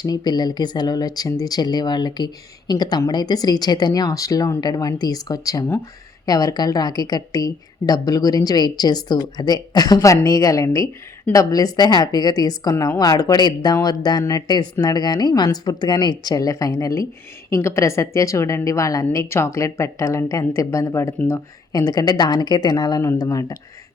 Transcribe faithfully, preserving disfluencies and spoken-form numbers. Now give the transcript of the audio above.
పిల్లలకి సెలవులు వచ్చింది, చెల్లి వాళ్ళకి. ఇంకా తమ్ముడైతే శ్రీ చైతన్య హాస్టల్లో ఉంటాడు, వాడిని తీసుకొచ్చాము. ఎవరికాళ్ళు రాఖీ కట్టి డబ్బుల గురించి వెయిట్ చేస్తూ, అదే ఫన్నీగాలండి, డబ్బులు ఇస్తే హ్యాపీగా తీసుకున్నాము. వాడు కూడా ఇద్దాం వద్దా అన్నట్టే ఇస్తున్నాడు, కానీ మనస్ఫూర్తిగానే ఇచ్చాడులే ఫైనల్లీ. ఇంకా ప్రసత్య చూడండి, వాళ్ళ అన్నయ్యకి చాక్లెట్ పెట్టాలంటే ఎంత ఇబ్బంది పడుతుందో, ఎందుకంటే దానికే తినాలని ఉందన్నమాట.